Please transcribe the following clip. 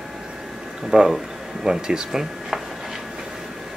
About 1 teaspoon.